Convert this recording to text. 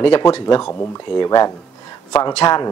วันนี้จะพูดถึงเรื่องของมุมเทแว่น ฟังก์ชัน